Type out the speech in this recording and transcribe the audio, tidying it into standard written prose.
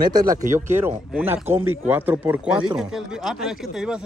Neta es la que yo quiero, una combi 4x4. Ah, pero es que te ibas.